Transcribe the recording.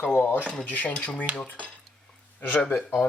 Około 8-10 minut, żeby on